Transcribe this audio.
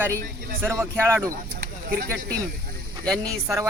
सर्व खेळाडू, cricket team यांनी सर्व.